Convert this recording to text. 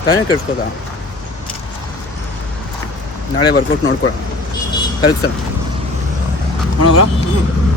ತಾನೇ ಕೆಡ್ಸ್ಕೋದ. ನಾಳೆ ವರ್ಕೌಟ್ ನೋಡ್ಕೊಳ್ಳೋಣ, ಕಲ್ಸೋಣ. ನೋಡೋಣ.